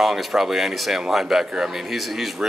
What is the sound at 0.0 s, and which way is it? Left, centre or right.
Speech, centre.